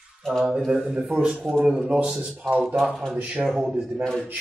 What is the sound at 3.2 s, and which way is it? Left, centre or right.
Speech, right.